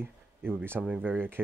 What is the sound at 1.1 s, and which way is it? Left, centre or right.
Speech, right.